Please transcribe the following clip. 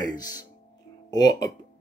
Or